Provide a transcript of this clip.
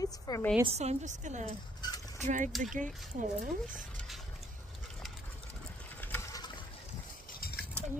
For me, so I'm just gonna drag the gate closed. And